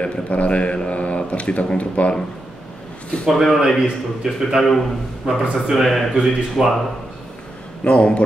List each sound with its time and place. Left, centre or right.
0.0 s a man's voice: left
3.3 s speech: centre
3.8 s speech: centre
4.6 s a man's voice: centre
5.2 s speech: centre
7.8 s a man's voice: left